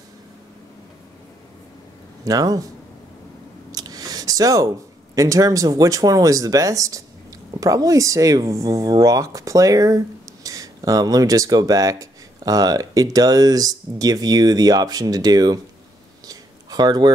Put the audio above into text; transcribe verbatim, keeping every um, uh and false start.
No. So, in terms of which one was the best, I'll probably say RokPlayer. Um, let me just go back. Uh, it does give you the option to do hardware.